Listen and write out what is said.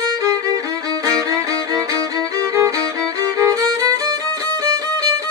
(no speech)